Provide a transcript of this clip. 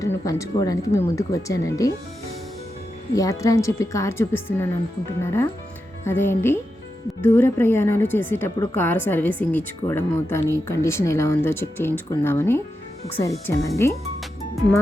పంచుకోవడానికి మీ ముందుకు వచ్చానండి. యాత్ర అని చెప్పి కారు చూపిస్తున్నాను అనుకుంటున్నారా? అదే అండి, దూర ప్రయాణాలు చేసేటప్పుడు కారు సర్వీసింగ్ ఇచ్చుకోవడము, దాని కండిషన్ ఎలా ఉందో చెక్ చేయించుకుందామని ఒకసారి ఇచ్చామండి. మా